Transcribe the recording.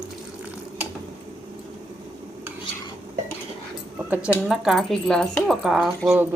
ఒక చిన్న coffee glass, ఒక హాఫ్.